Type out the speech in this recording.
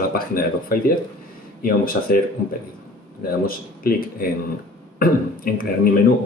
La página de Dogfy Diet y vamos a hacer un pedido. Le damos clic en crear mi menú.